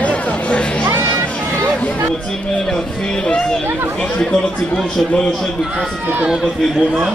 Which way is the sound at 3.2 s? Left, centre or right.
Centre.